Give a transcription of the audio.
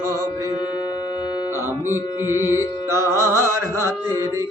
হবে? আমি কি তার হাতের